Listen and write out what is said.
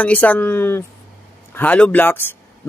Ang isang hollow blocks.